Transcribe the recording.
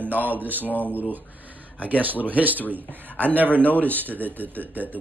And all this long little, I guess, little history, I never noticed that the